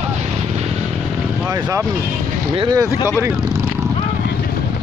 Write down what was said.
भाई साहब मेरे ऐसी कवरिंग।